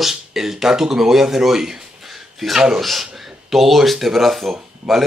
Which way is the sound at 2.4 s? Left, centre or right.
Centre.